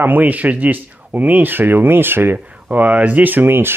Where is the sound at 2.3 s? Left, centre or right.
Centre; by 3.7 s right.